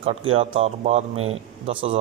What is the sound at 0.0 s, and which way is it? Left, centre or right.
Speech, right.